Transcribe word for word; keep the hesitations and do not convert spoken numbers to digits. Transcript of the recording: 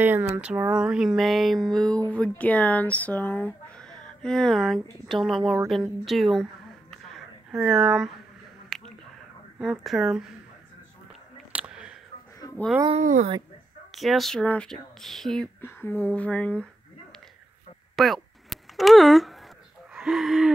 And then tomorrow he may move again, so yeah, I don't know what we're gonna do. Yeah. Okay. Well, I guess we're gonna have to keep moving. But, uh.